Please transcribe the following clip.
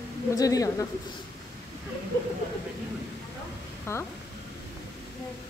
मुझे नहीं आना। हाँ।